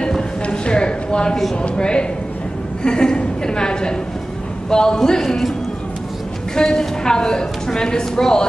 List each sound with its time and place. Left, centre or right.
0.5 s a sound: left
1.6 s a woman's voice: left
6.5 s a woman's voice: centre